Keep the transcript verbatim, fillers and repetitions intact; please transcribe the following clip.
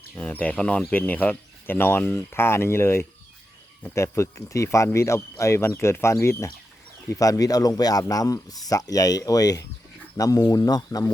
เออแต่เขานอนเป็นเนี่ยเขาจะนอนท่านี้เลย แต่ฝึกที่ฟานวิทย์เอาไอ้วันเกิดฟานวิทย์นะ ที่ฟานวิทย์เอาลงไปอาบน้ำสระใหญ่โอ้ย น้ำมูลเนาะน้ำ